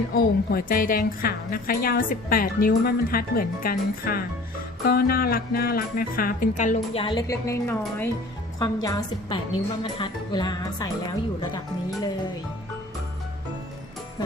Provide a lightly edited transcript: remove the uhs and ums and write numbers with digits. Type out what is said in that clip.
โอ่งหัวใจแดงขาวนะคะ ยาว 18 นิ้วไม้บรรทัดเหมือนกันค่ะ ก็น่ารักน่ารักนะคะ เป็นการลงยาเล็กๆน้อยๆความยาว 18 นิ้วไม้บรรทัดเวลาใส่แล้วอยู่ระดับนี้เลย